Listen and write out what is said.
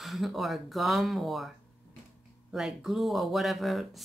or gum or like glue or whatever.